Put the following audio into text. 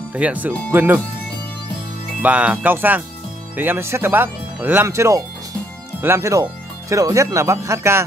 Thể hiện sự quyền lực và cao sang. Thì em sẽ set cho bác 5 chế độ. 5 chế độ. Chế độ nhất là bác HK.